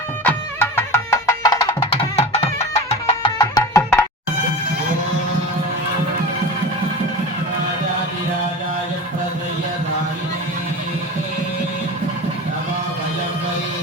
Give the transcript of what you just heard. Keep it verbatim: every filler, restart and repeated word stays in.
రాజాధిరాజాయ ప్రజయదాయినే నమో వయం వై.